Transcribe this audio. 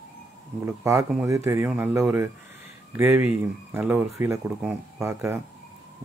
உங்களுக்கு பார்க்கும் போதே தெரியும், நல்ல ஒரு கிரேவி, நல்ல ஒரு ஃபீலை கொடுக்கும் பார்க்க.